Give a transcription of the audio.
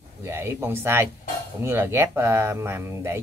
rễ bonsai cũng như là ghép mà để.